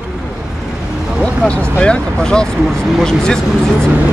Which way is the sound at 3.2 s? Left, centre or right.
Centre.